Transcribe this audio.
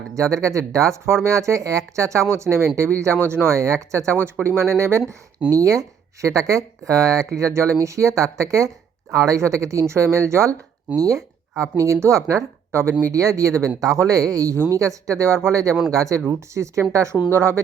যাদের কাছে ডাস্ট ফর্মে আছে 1 চা চামচ নেবেন, টেবিল চামচ নয়, 1 চা চামচ পরিমাণে নেবেন। নিয়ে সেটাকে 1 লিটার জলে মিশিয়ে তার থেকে 250 থেকে 300 ml জল নিয়ে আপনি কিন্তু আপনার টবের মিডিয়ায় দিয়ে দেবেন। তাহলে এই হিউমিক অ্যাসিডটা দেওয়ার ফলে যেমন গাছের রুট সিস্টেমটা সুন্দর হবে।